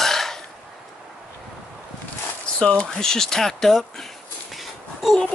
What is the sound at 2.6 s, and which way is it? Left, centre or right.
Speech, centre.